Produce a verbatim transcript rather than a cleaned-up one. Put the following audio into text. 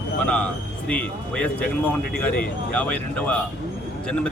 మన శ్రీ వైఎస్ జగన్మోహన్ రెడ్డి గారి యాభై రెండవ జన్మ.